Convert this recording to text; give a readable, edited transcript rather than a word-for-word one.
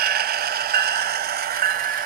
(no speech)